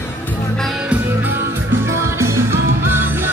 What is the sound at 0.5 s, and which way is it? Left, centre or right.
Music, centre.